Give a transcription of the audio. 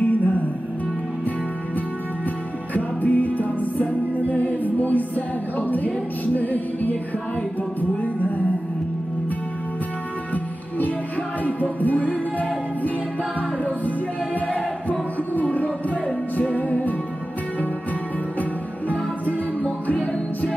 Kapitan senny w mój sen odwieczny, niechaj popłynę. Niechaj popłynę, nieba rozwieje po chmur okręcie. Na tym okręcie.